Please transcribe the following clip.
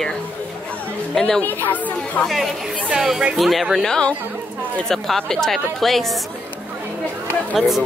And then you never know. It's a poppet type of place. Let's.